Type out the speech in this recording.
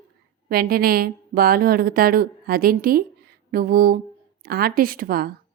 వెంటనే బాలు అడుగుతాడు, అదేంటి నువ్వు ఆర్టిస్ట్వా?